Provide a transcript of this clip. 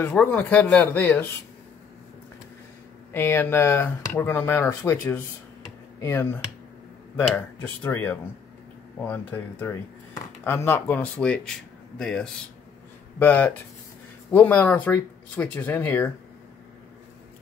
We're going to cut it out of this, and we're going to mount our switches in there, just three of them. 1, 2, 3. I'm not going to switch this, but we'll mount our three switches in here.